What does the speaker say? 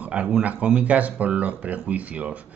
Algunas cómicas por los prejuicios.